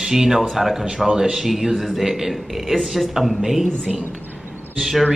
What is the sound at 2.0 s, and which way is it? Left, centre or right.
A man's voice, centre.